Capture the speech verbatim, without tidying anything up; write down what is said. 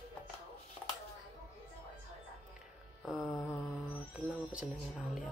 Eh, uh, gimana apa jenenge, lali.